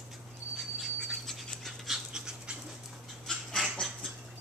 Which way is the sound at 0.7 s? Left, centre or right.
Centre.